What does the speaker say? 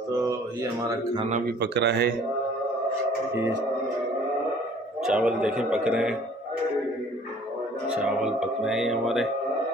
तो ये हमारा खाना भी पक रहा है। ये चावल देखें पक रहे हैं, चावल पक रहे हैं हमारे।